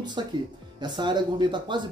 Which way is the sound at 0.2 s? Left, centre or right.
Centre.